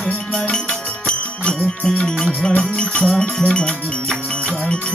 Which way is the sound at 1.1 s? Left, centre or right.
Centre.